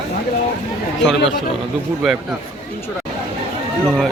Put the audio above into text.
550 টাকা, 2 ফুট বা 1 ফুট।